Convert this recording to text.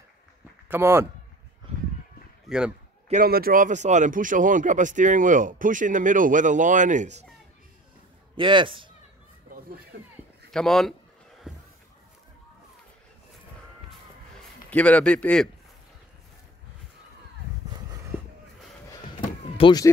Come on. You're going to get on the driver's side and push the horn, grab a steering wheel. Push in the middle where the line is. Yes. Come on. Give it a bip bip. Push.